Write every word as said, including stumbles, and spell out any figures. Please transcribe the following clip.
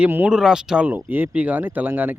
ఈ మూడు రాష్ట్రాల్లో ఏపీ కానీ తెలంగాణ.